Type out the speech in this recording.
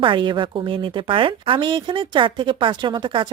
বাড়িয়ে বা কমিয়ে নিতে পারেন। আমি এখানে 4 থেকে 5টার মতো কাঁচা